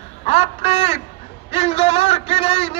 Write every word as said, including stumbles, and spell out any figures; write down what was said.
আপনি ইন্দো মার্কিন এই।